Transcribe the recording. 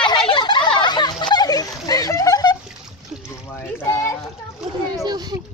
Layo ka! Gumaya sa.